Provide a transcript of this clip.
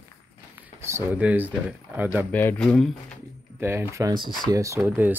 So there's the other bedroom. The entrance is here. So there's